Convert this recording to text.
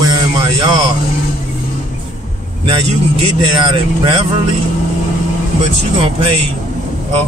In my yard. Now you can get that out in Beverly, but you gonna pay an